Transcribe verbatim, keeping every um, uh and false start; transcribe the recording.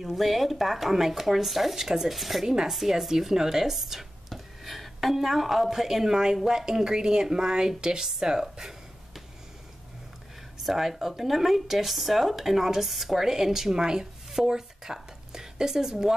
Lid back on my cornstarch because it's pretty messy, as you've noticed. And now I'll put in my wet ingredient, my dish soap. So I've opened up my dish soap and I'll just squirt it into my fourth cup. This is one.